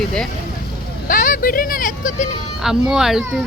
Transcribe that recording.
ಇದೆ. ಬಿಡ್ರಿ, ನಾನು ಎತ್ಕೋತೀನಿ. ಅಮ್ಮು ಅಳ್ತಿದ್ದಾಳೆ.